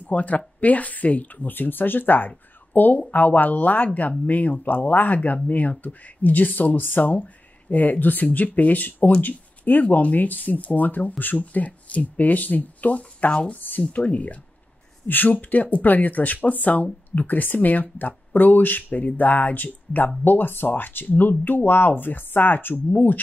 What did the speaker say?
Encontra perfeito no signo de Sagitário, ou ao alagamento, alargamento e dissolução do signo de Peixe, onde igualmente se encontram Júpiter em Peixes em total sintonia. Júpiter, o planeta da expansão, do crescimento, da prosperidade, da boa sorte, no dual, versátil,